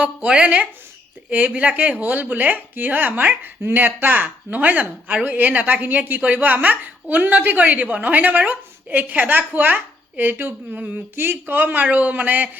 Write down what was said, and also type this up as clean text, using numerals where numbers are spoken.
কৰেনে? এইবিলাকেই হ'ল বোলে কি হয় আমাৰ নেতা, নহয় জানো? আৰু এই নেতাখিনিয়ে কি কৰিব? আমাক উন্নতি কৰি দিব, নহয়নে বাৰু? এই খেদা খোৱা এইটো কি ক'ম আৰু মানে।